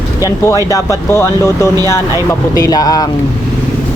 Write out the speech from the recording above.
Yan po ay dapat po ang luto niyan ay maputi laang.